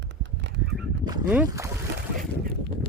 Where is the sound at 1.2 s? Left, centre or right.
Centre.